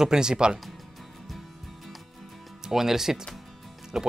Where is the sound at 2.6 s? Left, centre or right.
Centre.